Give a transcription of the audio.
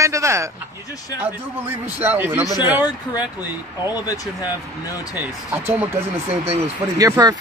Into that. You just showered. I do believe in showering. If you showered correctly, all of it should have no taste. I told my cousin the same thing. It was funny. Your perfume.